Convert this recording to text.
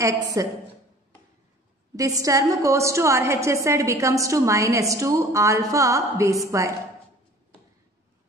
X. This term goes to RHS side, becomes to minus 2 alpha v square.